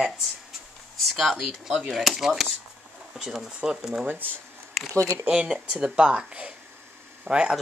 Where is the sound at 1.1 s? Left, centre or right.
Centre.